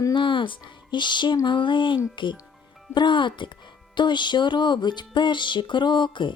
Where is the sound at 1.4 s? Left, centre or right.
Left.